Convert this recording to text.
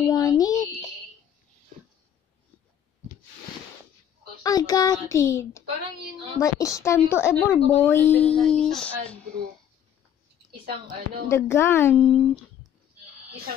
Want it? I got it. Parang yun yung But it's time to evolve, boys. Isang ad group. Isang ano. The gun. Isang